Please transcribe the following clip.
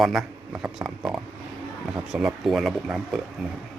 อนนะครับ3ตอน นะครับสำหรับตัวระบบน้ำเปิดนะครับ